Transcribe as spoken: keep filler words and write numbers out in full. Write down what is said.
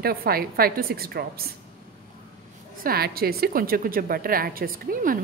Five five to six drops. So add చేసి కొంచెం కొంచెం బటర్ యాడ్ చేసుకుని మనం.